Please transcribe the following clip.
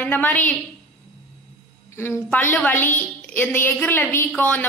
இந்த மாதிரி பல்லு வலி, இந்த எகிரில் வீக்கம், இந்த